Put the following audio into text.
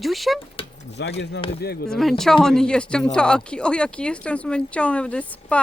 Dziusiem? Zag jest na wybiegu. Zmęczony jestem No. taki, o jaki jestem zmęczony, będę spać.